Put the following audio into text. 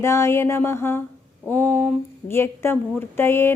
నమః. ఓం వ్యక్తమూర్తయే.